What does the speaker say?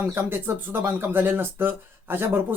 बांधकाम त्याचं सुद्धा बांधकाम झालेलं नसतं. अशा भरपूर.